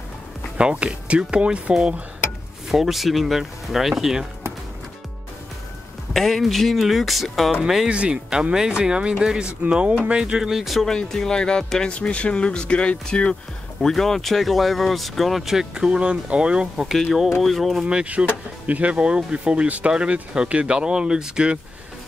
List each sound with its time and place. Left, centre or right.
0.6 s speech: right
2.7 s speech: centre
6.1 s speech: centre
7.9 s speech: centre
10.9 s speech: centre
13.7 s speech: centre
15.7 s speech: centre
17.0 s speech: centre
18.0 s speech: right